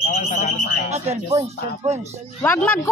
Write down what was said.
Ah, 12 points, 12 points. Wag mag.